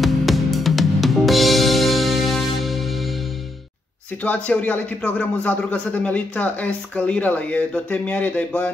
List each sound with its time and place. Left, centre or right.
0.0 s music: centre
4.2 s a man's voice: left